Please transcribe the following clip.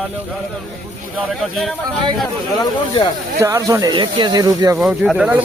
481. 481 રૂપિયા ભાવ થયો છે.